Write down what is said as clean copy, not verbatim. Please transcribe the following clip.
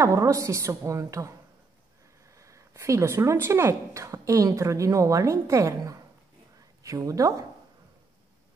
Lavoro lo stesso punto, filo sull'uncinetto, entro di nuovo all'interno, chiudo.